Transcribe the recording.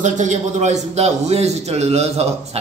설정해 보도록 하겠습니다. 위에 스위치를 눌러서.